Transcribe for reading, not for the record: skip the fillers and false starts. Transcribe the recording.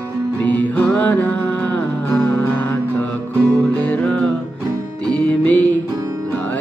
बिहान आँखा खोलेर तिमी।